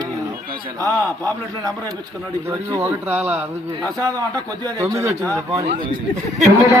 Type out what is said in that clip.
Pamphlet లో number వేయించుకున్నాడు. ఇప్పుడు వచ్చి ఒకటి రాలా, అందుకు ప్రసాదం అంటే కొద్దిగా 9 వచ్చింది. పోనీ.